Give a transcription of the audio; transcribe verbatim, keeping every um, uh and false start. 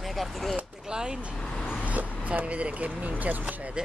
Mia carta declined. Fammi vedere che minchia succede.